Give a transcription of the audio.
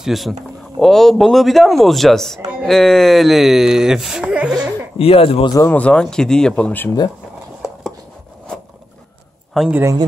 İstiyorsun? O balığı bir daha mı bozacağız? Evet. Elif. İyi, hadi bozalım o zaman. Kediyi yapalım şimdi. Hangi renge?